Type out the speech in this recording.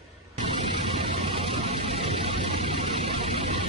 (no speech)